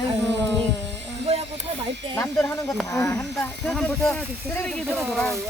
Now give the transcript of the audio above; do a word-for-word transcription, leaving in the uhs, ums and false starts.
이거하고 살 많이 빼. 남들 하는 거 다 한다. 저, 저, 저, 쓰레기 좀 털어줘라.